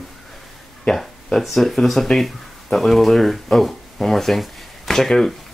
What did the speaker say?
Yeah, that's it for this update. That little there. Oh, one more thing. Check out.